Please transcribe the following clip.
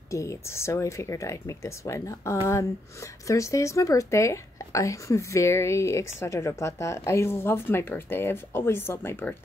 dates, so I figured I'd make this one. Thursday is my birthday. I'm very excited about that. I love my birthday. I've always loved my birthday.